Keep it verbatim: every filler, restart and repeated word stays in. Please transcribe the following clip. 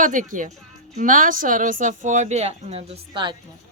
Котики, наша русофобія недостатня.